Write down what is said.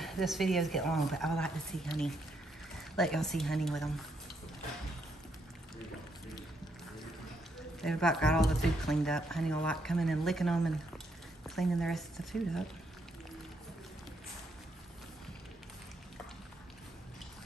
This video's getting long, but I would like to see Honey. Let y'all see Honey with them. They've about got all the food cleaned up. Honey will like coming and licking them and cleaning the rest of the food up.